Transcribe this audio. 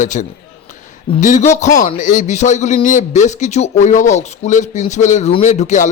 দীর্ঘক্ষণ এই বিষয়গুলি নিয়ে বেশ কিছু অভিভাবক স্কুলের প্রিন্সিপালের রুমে ঢুকে।